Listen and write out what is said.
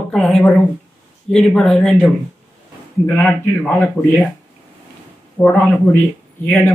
மக்கள் அனைவரும் ஈடுபட வேண்டும். இந்த நாட்டில் வாழக்கூடிய கோடானு கோடி ஏழை.